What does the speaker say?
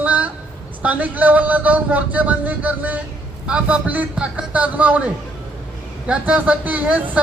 स्थानिक लेवलला जाऊन मोर्चेबांधणी करणे, आपापली ताकद आजमावणे, याच्यासाठी हे.